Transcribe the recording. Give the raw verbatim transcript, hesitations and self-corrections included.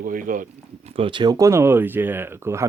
이거 그 제어권을 이제 그 한.